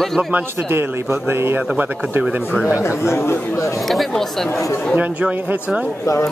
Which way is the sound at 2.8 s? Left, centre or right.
Left.